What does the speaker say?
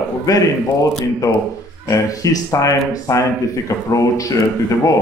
Very involved into his time scientific approach to the world.